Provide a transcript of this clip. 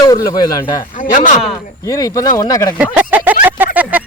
ஊர்ல போய் விளாண்ட? ஏமா இரு, இப்பதான் ஒண்ணா கிடக்கு.